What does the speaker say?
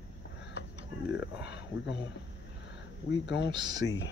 Yeah, we gonna see.